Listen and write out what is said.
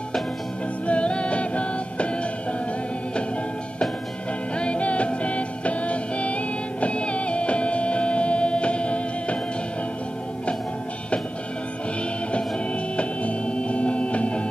This world I hope to find, kinda tripped up in the air. See the trees.